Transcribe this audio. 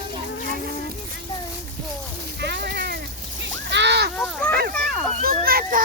아, 뽀뽀한다.